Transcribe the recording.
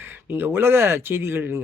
நீங்கள் உலக செய்திகள்.